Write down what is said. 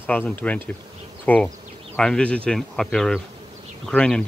2024. I'm visiting Apia Reef, Ukrainian.